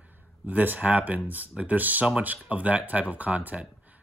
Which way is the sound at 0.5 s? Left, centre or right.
Right.